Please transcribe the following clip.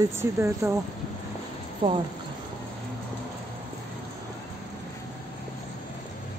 Дойти до этого парка.